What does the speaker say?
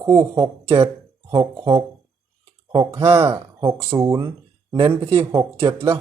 คู่ 67 66 65 60 เน้นไปที่ 67 และ